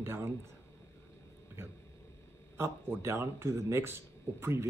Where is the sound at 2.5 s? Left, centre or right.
Right.